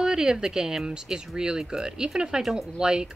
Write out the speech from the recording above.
Quality of the games is really good. Even if I don't like